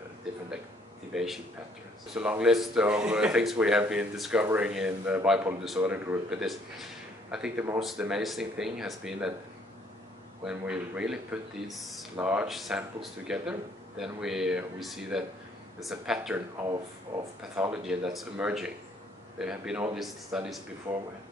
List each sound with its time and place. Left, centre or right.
1.1 s speech: centre
10.4 s speech: centre
16.5 s speech: centre
17.4 s speech: centre